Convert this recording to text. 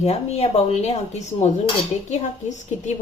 घ्या. मी या बाउलने हा किस मोजून घेते की हा किस किती.